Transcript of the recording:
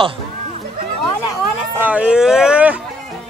Olha, olha. Aê!